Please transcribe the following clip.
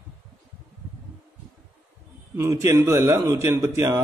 180 അല്ല, 186.